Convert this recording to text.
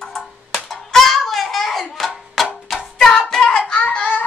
Alan! Stop it!